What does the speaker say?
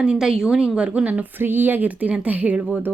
ಈವ್ನಿಂಗ್ವರೆಗೂ ನಾನು ಫ್ರೀಯಾಗಿರ್ತೀನಿ ಅಂತ ಹೇಳ್ಬೋದು.